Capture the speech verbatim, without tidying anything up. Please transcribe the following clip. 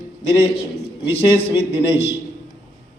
Dinesh, Wishes with Dinesh.